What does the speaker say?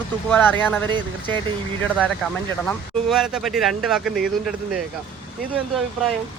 തൂക്കുപാലം അറിയാവുന്നവർ തീർച്ചയായിട്ടും ഈ വീഡിയോയുടെ താഴെ കമൻറ്റ് ഇടണം. തൂക്കുപാലത്തെ പറ്റി രണ്ട് വാക്ക് നീതുവിന്റെ അടുത്ത് നിന്ന് കേൾക്കാം. നീതു, എന്തോ അഭിപ്രായം?